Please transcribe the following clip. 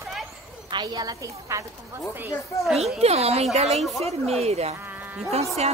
Aí ela tem ficado com vocês. Então, a mãe dela é enfermeira. Então, se a